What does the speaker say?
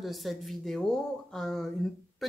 De cette vidéo, une